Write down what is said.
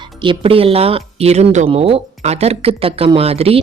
எப்படியெல்லாம் இருந்தோமோ அதற்கு தக்க மாதிரி.